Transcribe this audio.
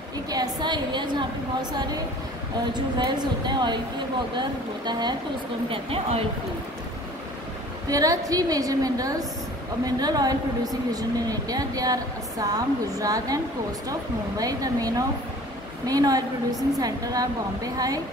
एक ऐसा एरिया जहाँ पे बहुत सारे जो वेल्स होते हैं ऑयल के, वो अगर होता है तो उसको हम कहते हैं oil field. There are three major mineral oil producing region in India. They are Assam, Gujarat and coast of Mumbai. The main oil producing center are Bombay High.